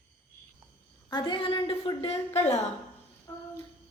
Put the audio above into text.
അതെങ്ങനെയുണ്ട് food? കൊള്ളാം.